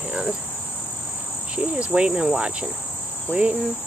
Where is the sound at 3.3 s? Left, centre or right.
Right.